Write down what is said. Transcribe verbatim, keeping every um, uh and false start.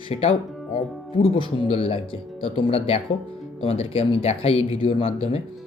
সেটাও অপূর্ব সুন্দর লাগছে। তো তোমরা দেখো, তোমাদেরকে আমি দেখাই এই ভিডিওর মাধ্যমে।